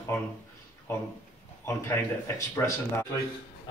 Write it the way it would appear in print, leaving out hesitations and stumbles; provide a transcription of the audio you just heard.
On kind of expressing that.